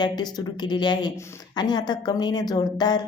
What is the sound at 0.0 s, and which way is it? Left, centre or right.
A woman's voice, centre.